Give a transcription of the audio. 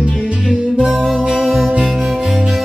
Definitivo.